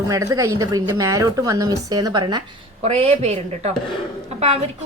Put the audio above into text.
ഇടത് കൈയിന്റെ പ്രിൻറ്റ് മേലോട്ടും വന്നു മിസ്സേ എന്ന് പറയുന്ന കുറേ പേരുണ്ട് കേട്ടോ. അപ്പോൾ അവർക്ക്.